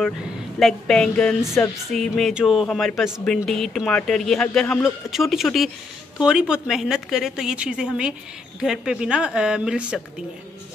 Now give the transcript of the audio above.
Like बैंगन, सब्ज़ी में जो हमारे पास भिंडी, टमाटर, ये अगर हम लोग छोटी छोटी थोड़ी बहुत मेहनत करें तो ये चीज़ें हमें घर पे भी ना मिल सकती हैं।